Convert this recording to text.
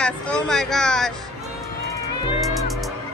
Oh my gosh.